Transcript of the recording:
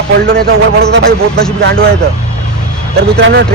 पडलो नाही तर वर पडत होता भाई, बहुत नशीब गांडू आहे. तर मित्रांनो.